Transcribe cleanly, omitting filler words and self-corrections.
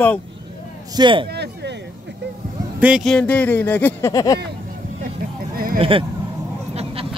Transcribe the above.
Shit. Pinky and Dee Dee, nigga.